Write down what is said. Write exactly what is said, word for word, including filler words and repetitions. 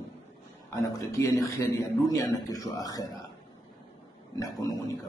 Anakutakia ni kheri ya dunia na kesho akhera, na kunung'unika.